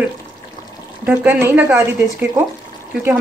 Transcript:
ढक्कन नहीं लगा रही देचके को, क्योंकि हम।